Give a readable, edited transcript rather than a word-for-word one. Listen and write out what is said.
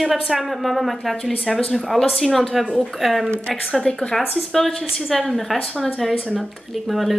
Heb samen met mama, maar ik laat jullie zelfs nog alles zien, want we hebben ook extra decoratiespulletjes gezet in de rest van het huis. En dat leek me wel leuk.